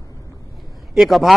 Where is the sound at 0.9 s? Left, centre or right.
Centre.